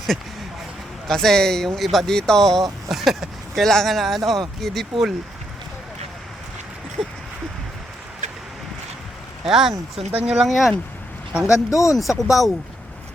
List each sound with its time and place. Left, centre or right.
1.0 s speech: centre
2.9 s speech: centre
9.4 s speech: centre
10.1 s speech: right
10.4 s speech: centre
11.4 s speech: left
11.9 s speech: centre